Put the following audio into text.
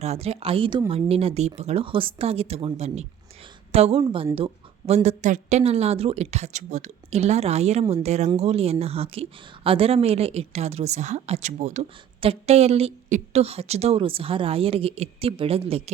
ಆದರೆ 5 ಮಣ್ಣಿನ ದೀಪಗಳು ಹೊಸದಾಗಿ ತಗೊಂಡು ಬನ್ನಿ. ತಗೊಂಡು ಬಂದು ಒಂದು ತಟ್ಟೆನಲ್ಲಾದರೂ ಇಟ್ಟು ಹಚ್ಬೋದು, ಇಲ್ಲ ರಾಯರ ಮುಂದೆ ರಂಗೋಲಿಯನ್ನು ಹಾಕಿ ಅದರ ಮೇಲೆ ಇಟ್ಟಾದರೂ ಸಹ ಹಚ್ಬೋದು. ತಟ್ಟೆಯಲ್ಲಿ ಇಟ್ಟು ಹಚ್ಚಿದವರು ಸಹ ರಾಯರಿಗೆ ಎತ್ತಿ ಬೆಳಗಲಿಕ್ಕೆ.